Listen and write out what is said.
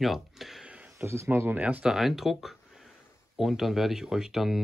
Ja, das ist mal so ein erster Eindruck und dann werde ich euch dann